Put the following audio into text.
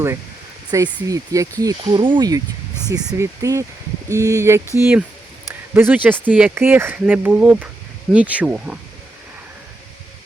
Цей світ, які курують всі світи і які, без участі яких не було б нічого.